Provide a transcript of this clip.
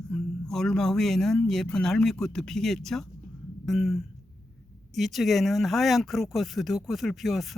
얼마 후에는 예쁜 할미꽃도 피겠죠. 이쪽에는 하얀 크로커스도 꽃을 피웠어요.